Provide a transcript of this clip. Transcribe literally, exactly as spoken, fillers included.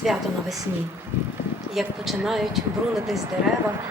Свято навесні, як починають брунитись дерева.